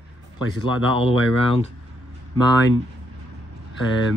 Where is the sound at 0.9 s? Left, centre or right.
Centre.